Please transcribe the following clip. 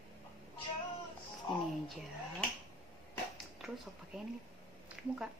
Ini aja. Terus aku pakai ini muka.